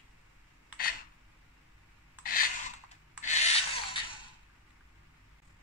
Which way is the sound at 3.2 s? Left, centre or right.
Centre.